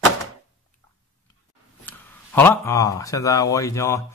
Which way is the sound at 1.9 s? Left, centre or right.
Centre.